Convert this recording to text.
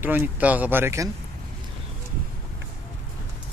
Троник дагы бар экен.